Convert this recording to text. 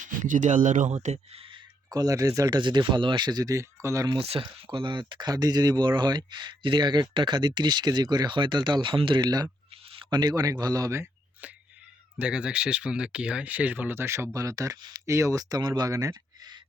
যদি আল্লাহর রহমতে কলার রেজাল্টটা যদি ভালো আসে, যদি কলার মোচা কলা খাদি যদি বড় হয়, যদি এক একটা খাদি 30 কেজি করে হয়, তাহলে তো আলহামদুলিল্লাহ অনেক অনেক ভালো হবে। দেখা যাক শেষ পর্যন্ত কী হয়। শেষ ভালো তার, সব ভালো তার। এই অবস্থা আমার বাগানের।